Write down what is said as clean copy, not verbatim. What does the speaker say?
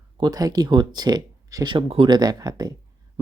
কোথায় কি হচ্ছে সেসব ঘুরে দেখাতে।